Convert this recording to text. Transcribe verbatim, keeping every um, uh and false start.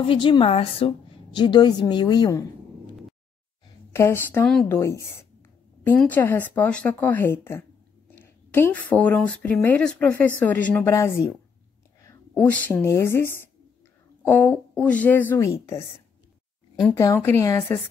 De março de dois mil e um. Questão dois. Pinte a resposta correta. Quem foram os primeiros professores no Brasil? Os chineses ou os jesuítas? Então, crianças,